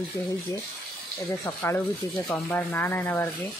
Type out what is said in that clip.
ହେଇଛେ, ହେଇଛେ। ଏବେ ସକାଳୁ ବି ଟିକେ କମବାର୍ ନାଁ ନାଇଁ ନେବାର୍ କି।